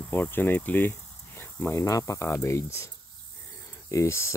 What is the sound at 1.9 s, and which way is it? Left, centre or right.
Speech, left.